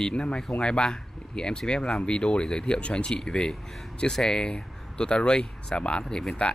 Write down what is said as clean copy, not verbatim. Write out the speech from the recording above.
9 năm 2023 thì em xin phép làm video để giới thiệu cho anh chị về chiếc xe Toyota Raize, giá bán thời điểm hiện tại.